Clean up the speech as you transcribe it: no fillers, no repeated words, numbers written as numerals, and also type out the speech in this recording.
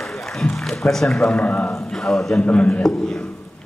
A question from our gentleman here.